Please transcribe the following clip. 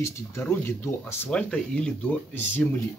Чистить дороги до асфальта или до земли.